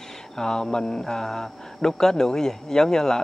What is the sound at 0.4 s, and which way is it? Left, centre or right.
Speech, left.